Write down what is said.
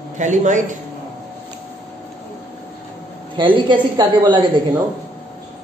থ্যালিমাইড। Phthalic acid কাকে বলে আগে দেখে নাও।